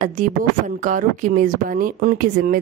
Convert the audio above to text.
अदीबों, फ़नकारों की मेज़बानी उनकी।